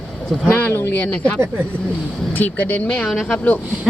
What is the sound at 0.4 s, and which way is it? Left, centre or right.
Speech, left.